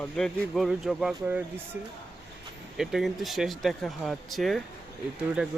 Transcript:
Already গরু জবা করে দিছে। এটা কিন্তু শেষ দেখা হচ্ছে এই দুইটা।